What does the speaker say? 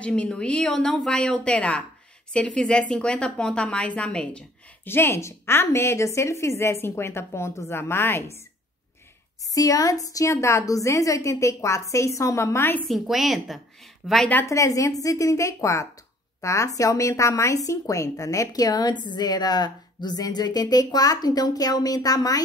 Diminuir ou não vai alterar? Se ele fizer 50 pontos a mais na média. Gente, a média, se ele fizer 50 pontos a mais, se antes tinha dado 284, se soma mais 50, vai dar 334, tá? Se aumentar mais 50, né? Porque antes era 284, então quer aumentar mais.